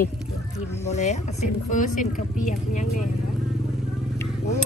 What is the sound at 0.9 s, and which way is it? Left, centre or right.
A woman's voice, left.